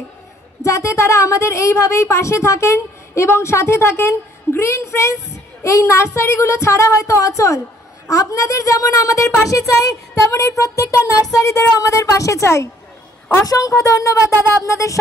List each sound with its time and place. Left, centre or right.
0.6 s a woman's voice: left